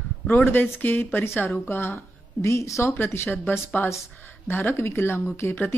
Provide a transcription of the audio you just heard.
Roadways के परिचारों का भी 100% बस पास धारक विकलांगों के प्रति।